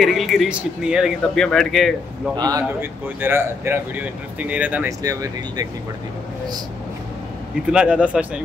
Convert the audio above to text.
Reel की reach कितनी है, लेकिन तब भी हम बैठ के ब्लॉग। हाँ, क्योंकि कोई तेरा वीडियो इंटरेस्टिंग नहीं रहता ना, इसलिए हमें रील देखनी पड़ती है। इतना ज़्यादा सच नहीं।